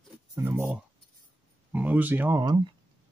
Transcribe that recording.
And then we'll mosey on.